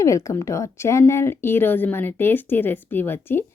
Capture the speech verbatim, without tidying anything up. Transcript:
Welcome to our channel. ఈరోజు మన tasty recipe వచ్చి